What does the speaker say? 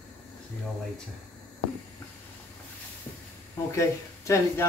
See you all later. Okay, turn it down.